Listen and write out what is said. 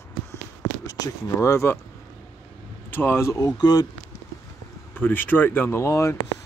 Just checking her over. Tires are all good. Pretty straight down the line.